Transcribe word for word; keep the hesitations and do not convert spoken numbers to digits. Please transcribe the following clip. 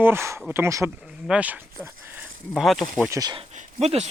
Торф, тому що, знаєш, багато хочеш. Буде.